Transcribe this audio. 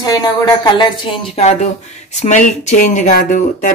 అయినా కూడా colour change కాదు, స్మెల్ చేంజ్ కాదు.